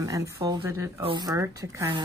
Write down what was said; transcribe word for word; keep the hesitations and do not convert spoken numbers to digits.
And folded it over to kind